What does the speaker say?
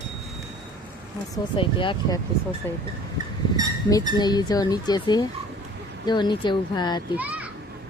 આ સોસાયટી, આખી આખી સોસાયટી. મિતને ઈ જો નીચે છે, જો નીચે ઊભા હતી.